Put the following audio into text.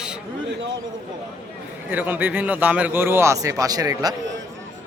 এরকম বিভিন্ন দামের গরুও আছে পাশের এগুলা।